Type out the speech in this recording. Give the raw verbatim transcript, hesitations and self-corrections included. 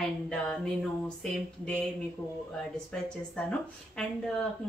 And నేను same day మీకు dispatch చేస్తాను. అండ్.